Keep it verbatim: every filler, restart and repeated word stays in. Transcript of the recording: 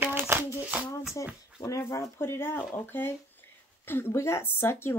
Guys can get content whenever I put it out, okay? We got succulent.